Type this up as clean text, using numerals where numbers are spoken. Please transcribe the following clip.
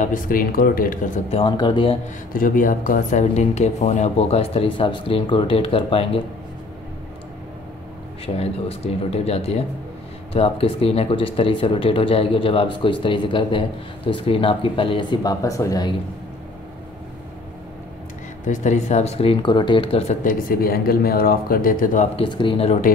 आप स्क्रीन को रोटेट कर सकते हैं। ऑन कर दिया है तो जो भी आपका 17K phone है ओप्पो का, इस तरीके से आप स्क्रीन को रोटेट कर पाएंगे। शायद वो स्क्रीन रोटेट जाती है तो आपकी स्क्रीन है कुछ इस तरीके से रोटेट हो जाएगी और जब आप इसको इस तरीके से करते हैं तो स्क्रीन आपकी पहले जैसी वापस हो जाएगी। तो इस तरीके से आप स्क्रीन को रोटेट कर सकते हैं किसी भी एंगल में, और ऑफ़ कर देते हैं तो आपकी स्क्रीन रोटेट।